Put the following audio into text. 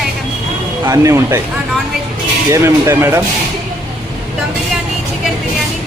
అన్నీ ఉంటాయి. Non veg. ఏమేమి ఉంటాయి madam? Dum biryani, chicken biryani.